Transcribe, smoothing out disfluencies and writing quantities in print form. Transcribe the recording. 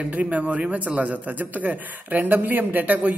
Memory में चला जाता है। जब तक रैंडमली हम डाटा को।